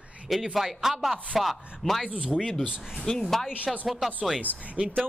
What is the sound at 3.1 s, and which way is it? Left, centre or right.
Speech, centre.